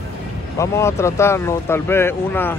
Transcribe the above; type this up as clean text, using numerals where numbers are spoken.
Vamos a tratarnos tal vez una